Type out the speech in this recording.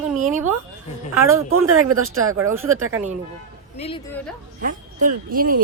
নিয়ে নিবো, আরো কমতে থাকবে 10 টাকা করে, ওষুধের টাকা নিয়ে নিবো। নিলি তুই ওটা? হ্যাঁ, তোর ইয়ে নিলি।